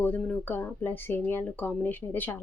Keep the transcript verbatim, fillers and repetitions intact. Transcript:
గోధుమ నూక ప్లస్ సేమియాలు కాంబినేషన్ అయితే చాలా.